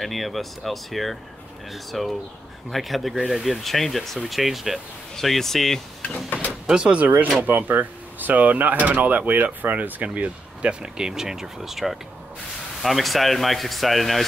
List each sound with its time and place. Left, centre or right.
0.0 s speech: centre
6.7 s speech: right
7.4 s speech: right; by 14.2 s centre